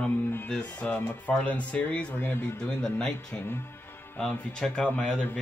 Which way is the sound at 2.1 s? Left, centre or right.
Left.